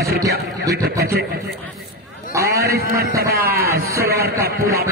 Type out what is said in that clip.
किया विकेट पर से और इस मर्तबा 16 का पूरा।